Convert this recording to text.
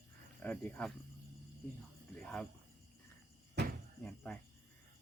สวัสดีครับ สวัสดีครับ เงียนไป